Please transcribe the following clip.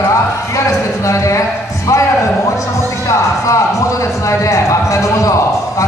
フィアレスでつないでスパイラルもう一度持ってきた。さあモジョでつないでバックサイドモジョ。